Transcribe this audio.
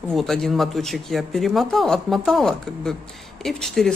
Вот один моточек я перемотала, отмотала, как бы, и в 4